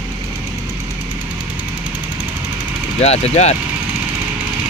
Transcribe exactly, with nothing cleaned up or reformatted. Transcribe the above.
สุดยอดสุดยอด